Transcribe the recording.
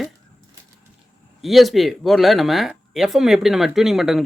ESP போர்டில் நம்ம FM எப்படி நம்ம டியூனிங் பண்ணுறதுன்னு.